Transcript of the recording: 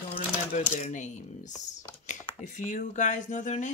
Don't remember their names. If you guys know their names.